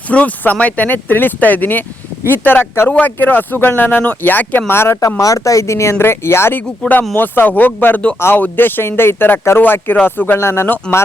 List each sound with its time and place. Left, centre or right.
0.1 s speech: left
2.9 s speech: left
4.7 s speech: left
4.9 s speech: left
6.6 s speech: left
10.4 s speech: left